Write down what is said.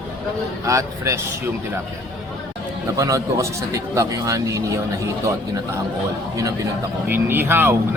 At fresh yung tilapia. Napanood ko kasi sa TikTok yung inihaw na hito at ginataang kuhol. Yun ang pinunta ko. Inihaw.